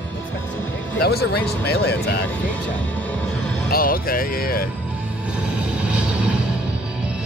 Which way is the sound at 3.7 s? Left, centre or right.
Left.